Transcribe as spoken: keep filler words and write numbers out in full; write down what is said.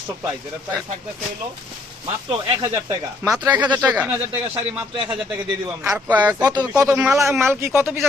Price, এটা price থাকতেছে হলো মাত্র এক হাজার টাকা। মাত্র এক হাজার টাকা। তিন হাজার টাকা শাড়ি মাত্র এক হাজার টাকা দিয়ে দিব আমরা। আর কত কত মাল মাল কি কত পিস?